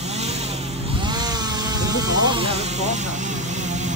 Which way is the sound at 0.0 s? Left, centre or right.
Centre.